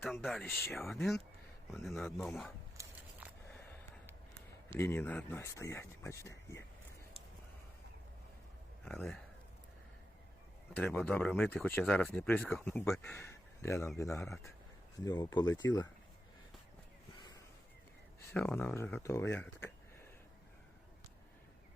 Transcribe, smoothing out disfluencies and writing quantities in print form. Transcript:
Там далі ще один. Вони на одному лінії на одной стоять. Бачите, є. Але треба добре мити, хоч я зараз не прискав, ну бо рядом виноград. З нього полетіло. Все, вона вже готова, ягодка.